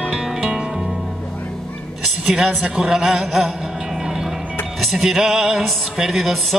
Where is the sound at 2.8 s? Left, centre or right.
Centre.